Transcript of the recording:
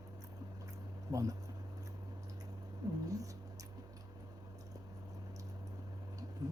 బాగుంది.